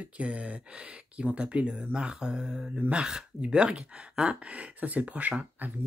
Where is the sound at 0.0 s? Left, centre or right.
Right.